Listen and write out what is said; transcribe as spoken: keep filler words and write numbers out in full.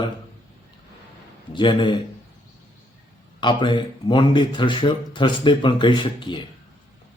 જેને આપણે મોન્ડી થર્સડે પણ કહી શકીએ.